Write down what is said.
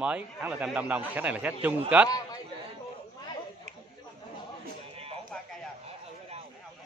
Mới thắng là Tam Đông Đông, set này là set chung kết.